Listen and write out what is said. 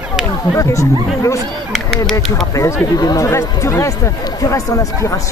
Eh ben, tu rappelles. Est-ce que tu démarres? Tu restes en aspiration.